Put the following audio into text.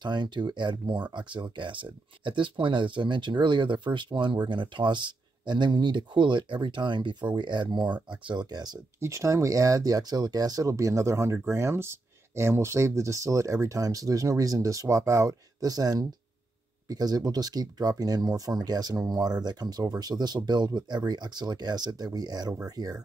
time to add more oxalic acid. At this point, as I mentioned earlier, the first one we're going to toss, and then we need to cool it every time before we add more oxalic acid. Each time we add the oxalic acid, it'll be another 100 grams, and we'll save the distillate every time. So there's no reason to swap out this end because it will just keep dropping in more formic acid and water that comes over. So this will build with every oxalic acid that we add over here.